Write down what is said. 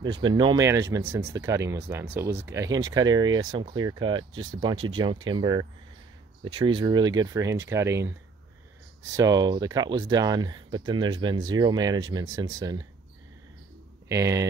There's been no management since the cutting was done. So it was a hinge cut area, some clear cut, just a bunch of junk timber. The trees were really good for hinge cutting. So the cut was done, but then there's been zero management since then. And